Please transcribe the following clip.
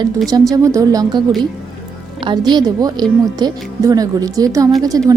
2 চামচা মতো লঙ্কা গুঁড়ি, আর দিয়ে দেবো এর মধ্যে ধনে গুঁড়ি। যেহেতু আমার কাছে ধনে